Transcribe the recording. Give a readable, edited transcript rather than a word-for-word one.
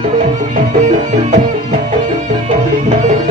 (no speech)